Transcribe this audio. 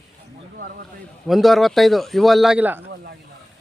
1.65. ಇವು ಅಲ್ಲಾಗಿಲ್ಲ.